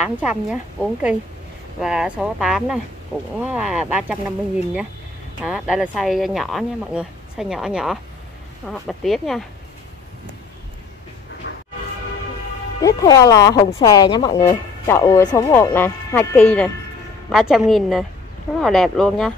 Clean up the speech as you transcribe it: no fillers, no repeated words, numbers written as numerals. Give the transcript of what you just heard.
800 nhá, 4 kg. Và số 8 này cũng là 350.000 nhá. Đó, đây là size nhỏ nha mọi người, size nhỏ nhỏ. Đó, bạch tuyết nha. Tiếp theo là hồng xòe nha mọi người. Chậu số 1 này, 2 kg này, 300.000 này, rất là đẹp luôn nha.